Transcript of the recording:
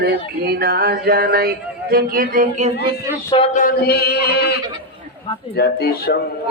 ঘৃণা জানাই, দিকে দিকে দিকে শতাধিক জাতিসংঘ।